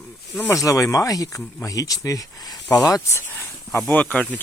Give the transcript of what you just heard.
Ну, можливо, і магічний палац, або, кажуть,